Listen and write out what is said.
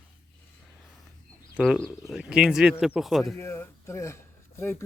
То кінь звідти походить. Це є 3.